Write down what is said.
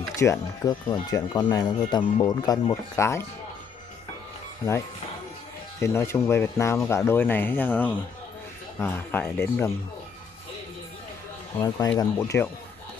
Chuyển cước vận chuyển con này nó tầm 4 cân một cái. Đấy. Thì nói chung về Việt Nam cả đôi này chắc nó phải đến tầm quay quay gần 4 triệu.